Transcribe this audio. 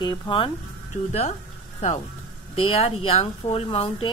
Cape Horn to the south. They are young fold mountain.